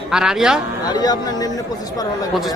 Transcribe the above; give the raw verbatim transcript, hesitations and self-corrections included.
আর area? Aria আপনার নিম্নে পঁচিশ পার হলে। পঁচিশ।